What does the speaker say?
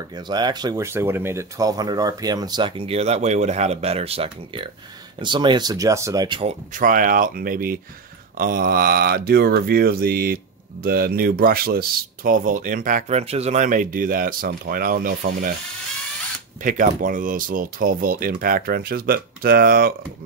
Gives. I actually wish they would have made it 1200 RPM in second gear. That way it would have had a better second gear. And somebody had suggested I try out and maybe do a review of the new brushless 12-volt impact wrenches, and I may do that at some point. I don't know if I'm going to pick up one of those little 12-volt impact wrenches, but